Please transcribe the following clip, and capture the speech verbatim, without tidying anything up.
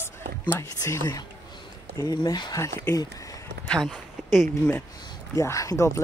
Mighty name. Amen and amen and amen. Yeah, God bless.